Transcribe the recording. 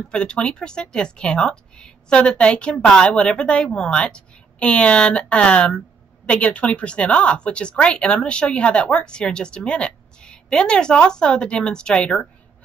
For the 20% discount so that they can buy whatever they want, and they get a 20% off, which is great. And I'm going to show you how that works here in just a minute. Then there's also the demonstrator.